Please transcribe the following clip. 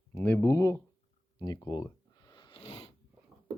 Не було ніколи.